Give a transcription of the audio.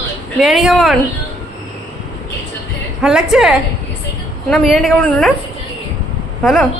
বিরিয়ানি কেমন ভালো লাগছে না? বিরিয়ানি কেমন না ভালো?